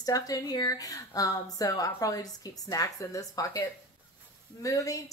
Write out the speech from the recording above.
Stuffed in here. So I'll probably just keep snacks in this pocket. Moving